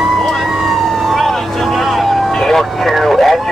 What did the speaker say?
York 2.